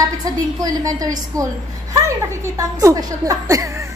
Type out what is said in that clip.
Lapit sa Dingko Elementary School. Hay, nakikita ang special.